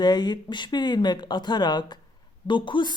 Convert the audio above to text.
71 ilmek atarak 9.